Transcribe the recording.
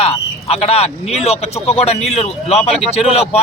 అక్కడ నీళ్లు ఒక చుక్క కూడా నీళ్లు లోపలికి చెరువులో.